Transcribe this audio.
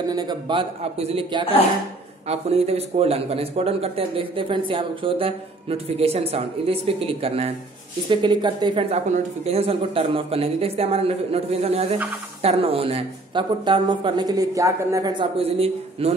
करने के बाद आपको इजीली क्या करना है, आपको नीचे स्क्रॉल डाउन करना है। स्क्रॉल डाउन करते हैं देखते हैं फ्रेंड्स यहाँ पर होता है नोटिफिकेशन साउंड, इस पर क्लिक करना है। इस पर क्लिक करते ही फ्रेंड्स आपको नोटिफिकेशन साउंड को टर्न ऑफ करना है। देखते हैं हमारा नोटिफिकेशन यहाँ से टर्न ऑन है, तो आपको टर्न ऑफ करने के लिए क्या करना है फ्रेंड्स, आपको इजीली नो।